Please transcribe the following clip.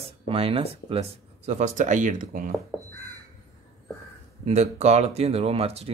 Minus plus. So first I எடுத்துக்கோங்க. இந்த காலத்தையும் இந்த ரோ மறைச்சிட்டு.